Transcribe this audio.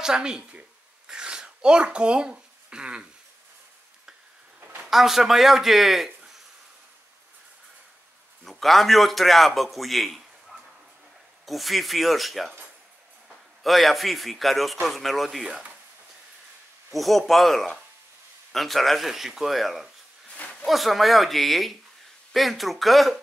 Aminte. Oricum, am să mă iau de... Nu că am eu treabă cu ei, cu fifii ăștia, ăia fifi care au scos melodia, cu hopa ăla, înțelegeți, și cu ăia alți. O să mă iau de ei, pentru că